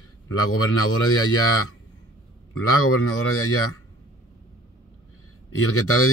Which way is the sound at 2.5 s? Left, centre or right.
Left.